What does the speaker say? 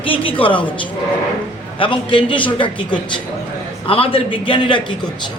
কি কি করা উচিত এবং কেন্দ্রীয় সরকার কি করছে, আমাদের বিজ্ঞানীরা কি করছে।